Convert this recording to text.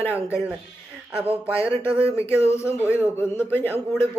അങ്കിളിന്. അപ്പോൾ പയറിട്ടത് മിക്ക ദിവസവും പോയി നോക്കും. ഇന്നിപ്പം ഞാൻ കൂടെ.